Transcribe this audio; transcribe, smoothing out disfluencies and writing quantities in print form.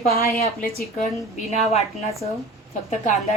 पहा, हे आपलं चिकन बिना वाटणाचं, फक्त कांदा.